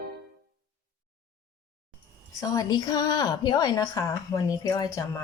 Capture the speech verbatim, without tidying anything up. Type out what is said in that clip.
สวัสดีค่ะ พี่อ้อยนะคะ วันนี้พี่อ้อยจะมา